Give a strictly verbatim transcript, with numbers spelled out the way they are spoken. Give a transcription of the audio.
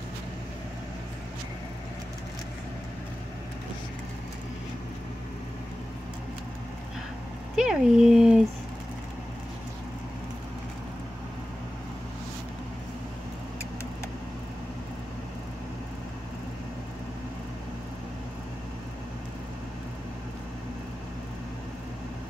There he is.